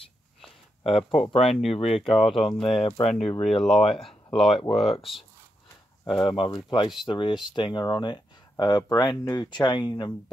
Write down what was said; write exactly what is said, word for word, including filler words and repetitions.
Uh, put a brand new rear guard on there, brand new rear light, light works. Um, I replaced the rear stinger on it. Uh, brand new chain and